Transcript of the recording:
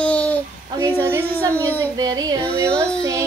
Okay, so this is a music video. We will sing.